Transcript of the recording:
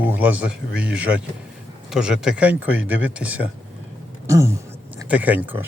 Угла виїжджати. Теж тихенько і дивитися тихенько.